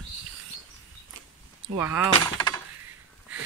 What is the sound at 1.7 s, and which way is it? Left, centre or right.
Speech, centre.